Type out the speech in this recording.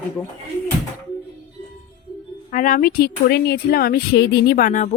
দিব। আর আমি ঠিক করে নিয়েছিলাম আমি সেই দিনই বানাবো।